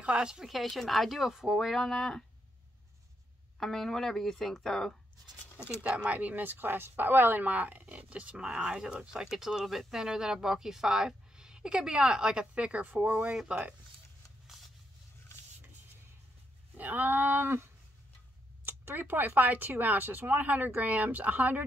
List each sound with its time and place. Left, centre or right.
0.0 s speech: centre
0.5 s speech: centre
3.5 s speech: centre
6.0 s speech: right
12.8 s speech: right
13.5 s speech: right
16.7 s speech: right
18.7 s speech: right